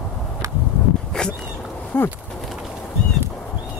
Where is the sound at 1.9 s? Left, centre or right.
Left.